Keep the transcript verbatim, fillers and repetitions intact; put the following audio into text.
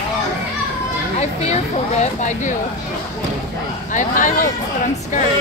I fear for Rip, I do. I have high hopes, but I'm scared.